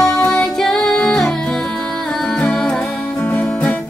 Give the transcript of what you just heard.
Yeah.